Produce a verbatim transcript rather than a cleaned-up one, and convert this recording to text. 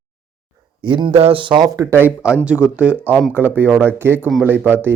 இந்த soft type அஞ்சு கொத்து ஆம் கலப்பையோட கேட்கும் விலை பார்த்து.